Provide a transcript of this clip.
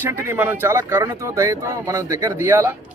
పేషెంట్ని మనం చాలా కరుణతో దయతో మనం దగ్గర తీయాలా.